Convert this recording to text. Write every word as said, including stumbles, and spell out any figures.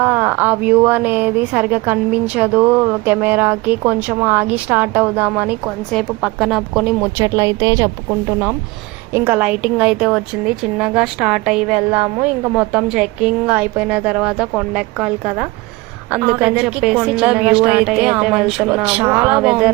ఆ వ్యూ అనేది సరిగా కనిపించదు కెమెరాకి. కొంచెం ఆగి స్టార్ట్ అవుదామని కొంతసేపు పక్కన ఆపుకొని ముచ్చట్లు అయితే చెప్పుకుంటున్నాం. ఇంకా లైటింగ్ అయితే వచ్చింది. చిన్నగా స్టార్ట్ అయ్యి వెళ్దాము. ఇంకా మొత్తం చెక్కింగ్ అయిపోయిన తర్వాత కొండెక్కాలి కదా, అందుకని చెప్పేసి చిన్నగా స్టార్ట్ అయ్యి అయితే వెళ్తున్నాము. చాలా వెదర్.